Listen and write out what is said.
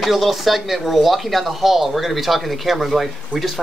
Do a little segment where we're walking down the hall and we're going to be talking to the camera and going, we just